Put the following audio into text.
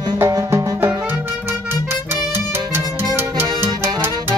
(no speech)